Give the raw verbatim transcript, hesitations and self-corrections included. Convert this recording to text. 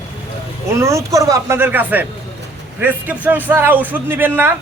অনুরোধ করব আপনাদের কাছে, প্রেসক্রিপশন ছাড়া ওষুধ নেবেন না।